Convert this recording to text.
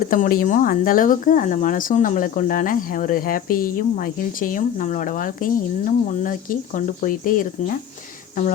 முடியுமோ அந்த அளவுக்கு அந்த மனசும் நம்மளுக்கு உண்டான ஒரு ஹாப்பியையும் மகிழ்ச்சியும் நம்மளோட வாழ்க்கையும் இன்னும் முன்னோக்கி கொண்டு போயிட்டே இருக்குங்க. நம்மளோட.